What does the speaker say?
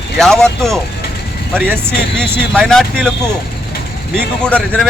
యావత్తు మరి SC, BC, మైనార్టీలకు మీకు కూడా రిజర్వేషన్.